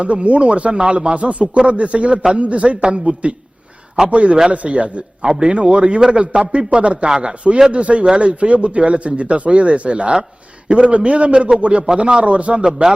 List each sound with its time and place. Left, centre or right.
0.0 s a man's voice: right